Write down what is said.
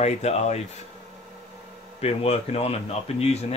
That I've been working on, and I've been using.